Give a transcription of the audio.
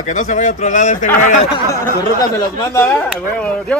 Que no se vaya a otro lado este güey. Su ruca se los manda, ¿verdad? Huevo.